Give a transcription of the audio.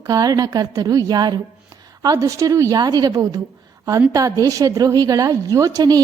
ಕಾರಣಕರ್ತರು ಯಾರು? ಆ ದುಷ್ಟರು ಯಾರಿರಬಹುದು? ಅಂತ ದೇಶದ್ರೋಹಿಗಳ ಯೋಚನೆ.